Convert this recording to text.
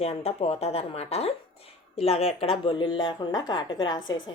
అంతా పోతుంది అనమాట. ఇలాగ ఎక్కడ బొల్లులు లేకుండా కాటుకు రాసేసాను.